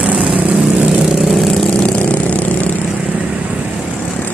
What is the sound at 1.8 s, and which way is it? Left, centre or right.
Vehicle, left.